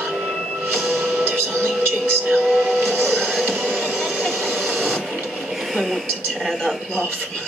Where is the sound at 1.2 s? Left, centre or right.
Right.